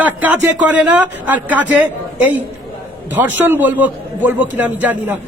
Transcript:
কাজে করে না, আর কাজে এই ধর্ষণ বলবো কিনা আমি জানি না।